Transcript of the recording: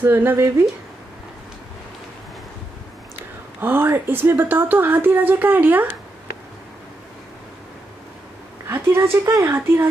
ना बेबी। और इसमें बताओ तो हाथी राजा कहाँ है रिया? हाथी राजा कहाँ है? हाथी राजा।